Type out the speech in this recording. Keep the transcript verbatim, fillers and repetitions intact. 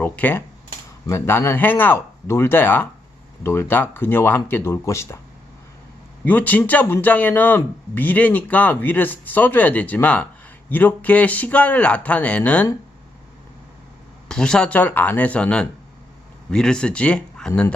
이렇게 그러면 나는 hang out, 놀다야. 놀다. 그녀와 함께 놀 것이다. 요 진짜 문장에는 미래니까 will을 써줘야 되지만 이렇게 시간을 나타내는 부사절 안에서는 will을 쓰지 않는다.